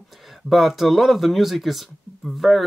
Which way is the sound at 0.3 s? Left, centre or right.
Centre.